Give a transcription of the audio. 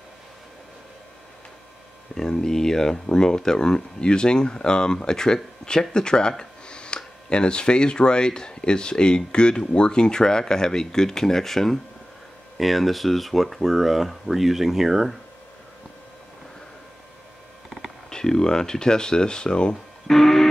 And the remote that we're using. I checked the track, and it's phased right. It's a good working track. I have a good connection, and this is what we're using here to test this. So.